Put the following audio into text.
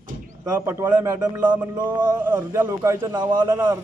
तर पटवाळ्या मॅडमला म्हणलो, अर्ध्या लोकांच्या नावं आलं ना.